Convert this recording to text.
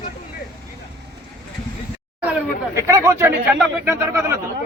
ఇక్కడ కూర్చోండి, జెండా పెట్టినంత వరకు వదలొద్దు.